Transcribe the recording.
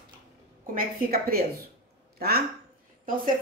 Como é que fica preso, tá? Então, você